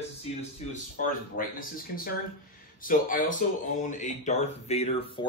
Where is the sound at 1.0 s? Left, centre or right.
Left.